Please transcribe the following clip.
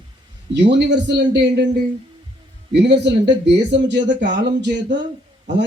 Universal అంటే ఏంటండి? Universal అంటే దేశం చేత, కాలం చేత అలా.